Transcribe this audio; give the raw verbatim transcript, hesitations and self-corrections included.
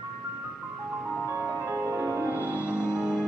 (no speech)